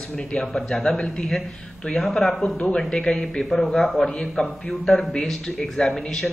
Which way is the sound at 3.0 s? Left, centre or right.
Centre.